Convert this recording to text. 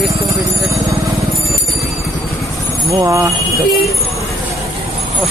Mua দোকান।